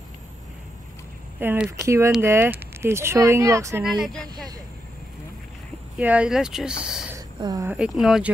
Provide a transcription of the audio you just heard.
And with Keiran there, he's throwing rocks at me. Yeah, let's just ignore